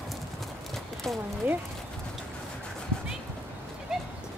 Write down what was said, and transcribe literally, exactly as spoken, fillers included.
Så får han weer.